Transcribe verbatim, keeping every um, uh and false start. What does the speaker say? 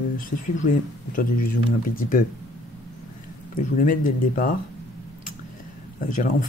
C'est celui que je voulais... Attendez, je vais zoomer un petit peu. Que je voulais mettre dès le départ. Euh, en